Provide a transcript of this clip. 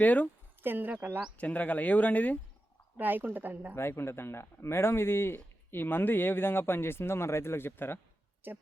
పేరు? చంద్రకళ. చంద్రకళ. ఏ ఊరండి ఇది? రాయకుంట తండ. రాయకుంట తండ. మేడం, ఇది ఈ మందు ఏ విధంగా పనిచేసిందో మన రైతులకు చెప్తారా?